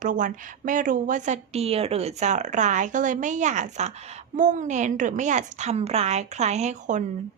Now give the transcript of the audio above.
รวน ไม่รู้ว่าจะดีหรือจะร้ายก็เลยไม่อยากจะมุ่งเน้นหรือไม่อยากจะทำร้ายใครให้คน